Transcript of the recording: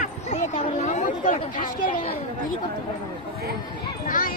তারপর।